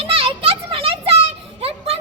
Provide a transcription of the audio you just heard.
एकच म्हणायचं आहे, हे.